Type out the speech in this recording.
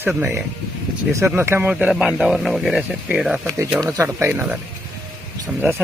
दिसत नाही आहे. दिसत नसल्यामुळे त्याला बांधावरनं वगैरे असे पेड असतात, त्याच्यावरनं चढता येईना झाले. समजा.